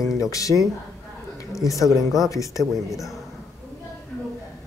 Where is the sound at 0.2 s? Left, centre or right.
Left.